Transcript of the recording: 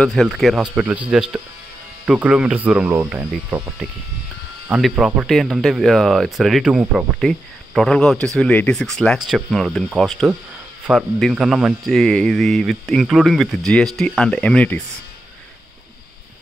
Health care hospital వచ్చి just 2 kilometres దూరంలో ఉంటాయండి ఈ ప్రాపర్టీకి. అండ్ ఈ ప్రాపర్టీ ఏంటంటే it's ready to move property. టోటల్గా వచ్చేసి వీళ్ళు 86 ల్యాక్స్ చెప్తున్నారు దీని కాస్ట్. ఫర్ దీనికన్నా మంచి ఇది with including with GST and amenities.